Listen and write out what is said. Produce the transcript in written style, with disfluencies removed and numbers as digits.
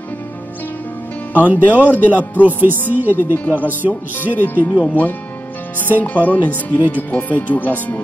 En dehors de la prophétie et des déclarations, j'ai retenu au moins 5 paroles inspirées du prophète Dieu Grâce.